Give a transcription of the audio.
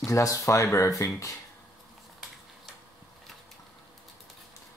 Glass fiber, I think.